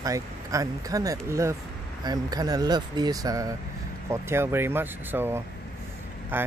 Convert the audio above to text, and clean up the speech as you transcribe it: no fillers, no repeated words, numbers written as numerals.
I'm kind of love this hotel very much. So I